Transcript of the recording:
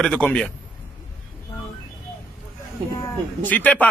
De combien? Si t'es pas.